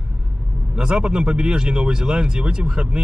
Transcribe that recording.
На западном побережье Новой Зеландии в эти выходные